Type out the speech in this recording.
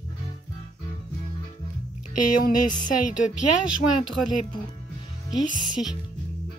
Et on essaye de bien joindre les bouts, ici.